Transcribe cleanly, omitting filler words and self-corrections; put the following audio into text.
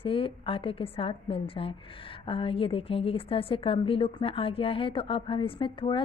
से आटे के साथ मिल जाएं। ये देखें ये किस तरह से क्रम्बली लुक में आ गया है। तो अब हम इसमें थोड़ा